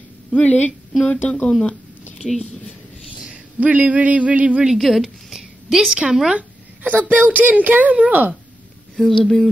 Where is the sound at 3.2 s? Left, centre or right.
Right.